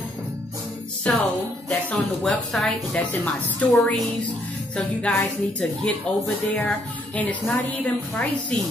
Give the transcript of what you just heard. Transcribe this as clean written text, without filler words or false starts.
So that's on the website. That's in my stories. So you guys need to get over there. And it's not even pricey.